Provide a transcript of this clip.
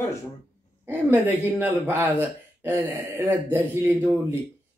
Imma dak inna lbeɛḍ, rad dark ilint wulli.